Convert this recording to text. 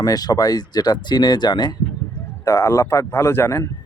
সবাই যেটা চিনে জানে, তা আল্লাহ পাক ভালো জানেন।